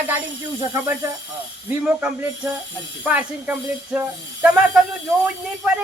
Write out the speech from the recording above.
ગાડીમાં કેવું છે ખબર છે? વીમો કમ્પ્લીટ છે, પાર્સિંગ કમ્પ્લીટ છે, તમારે કશું જોવું જ નહીં પડે.